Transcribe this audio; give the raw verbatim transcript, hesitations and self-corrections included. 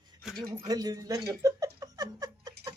Hindi mo kalil lang.